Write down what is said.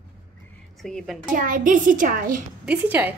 सो ये बन चाय, देसी चाय, देसी चाय।